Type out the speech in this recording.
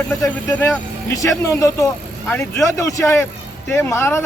संघटनेच्या वतीने निषेध नोंदवतो आणि जे दोषी आहेत ते महाराज.